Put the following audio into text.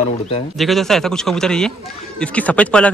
उड़ता है। देखो दोस्तों, ऐसा कुछ कबूतर है ये, इसकी सफ़ेद पलक।